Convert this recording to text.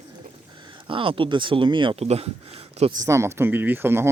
А тут де Соломія, туди то це сам автомобіль в'їхав на.